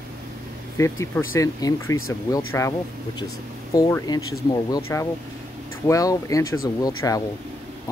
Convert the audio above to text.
50% increase of wheel travel, which is 4 inches more wheel travel, 12 inches of wheel travel.